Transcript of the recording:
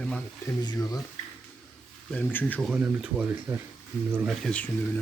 Hemen temizliyorlar. Benim için çok önemli tuvaletler. Bilmiyorum, herkes için de önemli.